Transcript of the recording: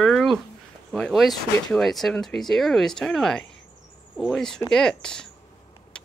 I always forget who 8730 is, don't I? Always forget.